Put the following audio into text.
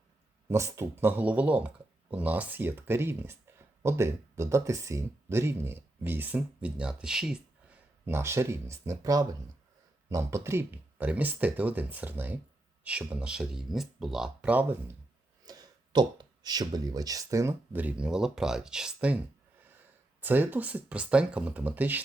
Наступна головоломка. У нас є така рівність. 1 додати 7 дорівнює 8 відняти 6. Наша рівність неправильна. Нам потрібно перемістити один сірник, щоб наша рівність була правильною. Тобто, щоб ліва частина дорівнювала правій частині. Це є досить простенька математична.